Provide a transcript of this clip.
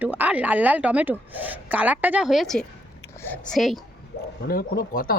আর লাল লাল tomato, কালারটা যা হয়েছে সেই। মানে কোনো কথা।